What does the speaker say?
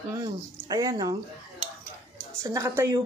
Ayan o. So, nakatayo.